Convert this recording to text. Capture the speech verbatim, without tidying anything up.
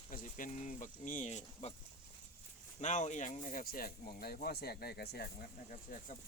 ก็สิเป็นบักมี่บัก นาวอีหยังนะครับแทรกหม่องใดพอแทรกได้ก็แทรกหมดนะครับแทรกกับ